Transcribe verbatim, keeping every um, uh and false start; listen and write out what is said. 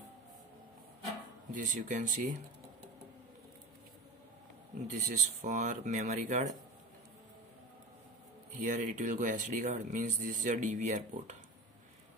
This you can see, this is for memory card. Here it will go S D card, means this is your D V R port.